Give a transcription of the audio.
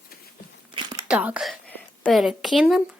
Так, перекинемо.